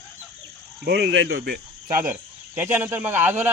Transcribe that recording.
भरून जाईल तो चादर. त्याच्यानंतर मग आजोला.